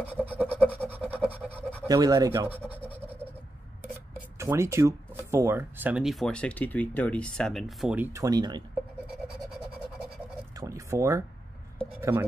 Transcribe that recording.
Then we let it go. 22, 4, 74, 63, 37, 40, 29. 24. Come on.